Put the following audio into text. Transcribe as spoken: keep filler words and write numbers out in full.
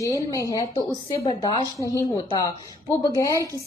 Jail में है तो उससे बर्दाश्त नहीं होता। वो बगैर किसी।